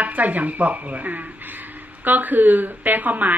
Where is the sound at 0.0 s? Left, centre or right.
Right.